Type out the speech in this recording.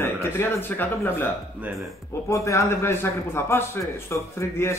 Και 30% μπλα μπλα. Ναι. Οπότε αν δεν βγάζεις άκρη που θα πας, στο 3DS.